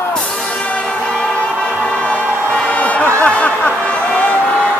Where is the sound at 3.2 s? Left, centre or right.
Left.